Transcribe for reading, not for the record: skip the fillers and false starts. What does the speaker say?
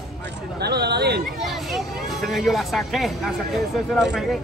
Saludos, Abadiel. Yo la saqué, se la pegué.